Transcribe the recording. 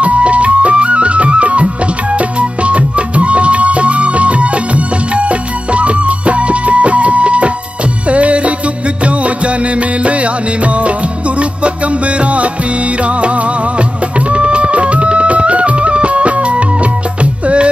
تیری ککھ چوں جنم لیا نی ماں گرو پیغمبراں پیراں۔